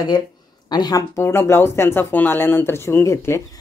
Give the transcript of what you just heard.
लागेल. आणि हा पूर्ण ब्लाऊज त्यांचा फोन आल्यानंतर शिवून घेतले.